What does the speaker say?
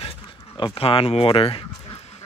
Of pond water.